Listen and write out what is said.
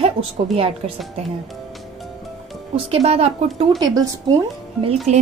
है उसको भी ऐड कर सकते हैं। उसके बाद आपको 2 टेबलस्पून मिल्क लेना।